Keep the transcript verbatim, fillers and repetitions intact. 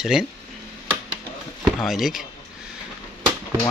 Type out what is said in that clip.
عشرين. هاي ليك.